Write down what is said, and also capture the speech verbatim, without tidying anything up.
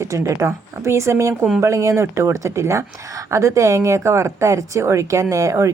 ഇട്ടുണ്ട് കേട്ടോ. അപ്പോൾ ഈ സമയം ഞാൻ കുമ്പളങ്ങയൊന്നും ഇട്ട് കൊടുത്തിട്ടില്ല. അത് തേങ്ങയൊക്കെ വറുത്തരച്ച് ഒഴിക്കാൻ നേ.